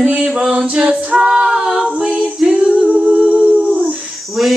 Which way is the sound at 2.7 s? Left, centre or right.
Right.